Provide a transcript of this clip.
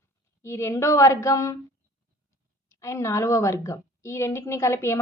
ఈ రెండో వర్గం అండ్ నాలుగో వర్గం ఈ రెండింటిని కలిపి.